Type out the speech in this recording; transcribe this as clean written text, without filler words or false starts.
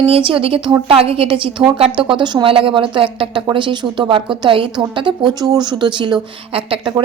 নিয়েছি। ওদিকে থোঁড়টা আগে কেটেছি। থোঁড় কাটতে কত সময় লাগে বলো তো, একটা একটা করে সেই সুতো বার করতে হয়। এই থোঁড়টাতে প্রচুর সুতো ছিল, একটা একটা করে।